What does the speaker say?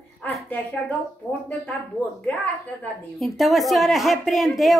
Até chegar ao ponto de eu estar boa, graças a Deus. Então a senhora repreendeu.